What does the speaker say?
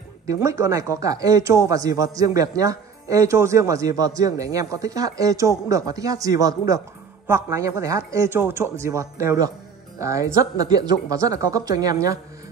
Tiếng mic con này có cả echo và reverb riêng biệt nhá. Echo riêng và reverb riêng để anh em có thích hát echo cũng được và thích hát reverb cũng được. Hoặc là anh em có thể hát echo trộn reverb đều được. Đấy, rất là tiện dụng và rất là cao cấp cho anh em nhá.